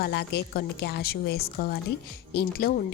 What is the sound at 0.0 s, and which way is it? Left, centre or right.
A woman's voice, left.